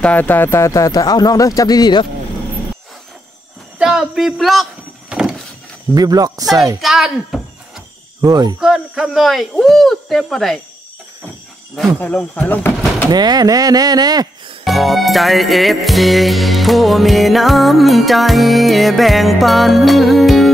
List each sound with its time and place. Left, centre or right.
0.0 s speech: left
0.6 s speech: left
3.7 s music: centre
5.1 s a sound: centre
5.9 s speech: right
6.8 s speech: centre
8.2 s speech: right
8.5 s music: centre
12.0 s speech: centre
13.1 s speech: right
14.6 s music: centre